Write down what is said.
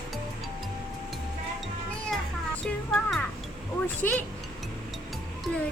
นี่นะคะชื่อว่าอูชิ หรือ